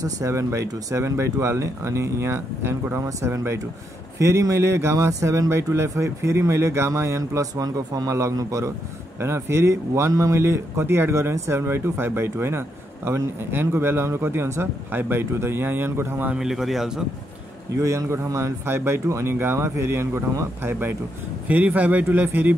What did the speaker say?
7/2, 7/2 हाल्ने अनि यहाँ एनको ठाउँमा 7/2। फेरि मैले गामा 7/2लाई फेरि मैले gamma an plus वानको फर्ममा लग्नु पऱ्यो, होइन? फेरि वानमा मैले कति एड गरेँ भने 7/2, 5/2, होइन? अब एनको भ्यालु हाम्रो कति हुन्छ? 5/2। त यहाँ एनको ठाउँमा हामीले कति हाल्छौँ? यो एनको ठाउँमा हामीले 5/2 अनि गामा फेरि एनको ठाउँमा 5/2। फेरि 5/2लाई फेरि।